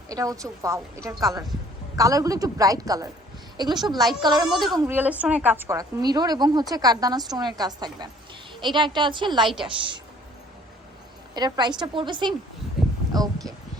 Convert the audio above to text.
এটা হচ্ছে ওয়াও, এটার কালারগুলো একটু ব্রাইট কালার, এগুলো সব লাইট কালারের মধ্যে এবং রিয়েল স্টোনের কাজ করা, মিরর এবং হচ্ছে কারদানা স্টোনের কাজ থাকবে। এটা একটা আছে লাইট অ্যাশ, এটার প্রাইসটা পড়বে সেম। ওকে।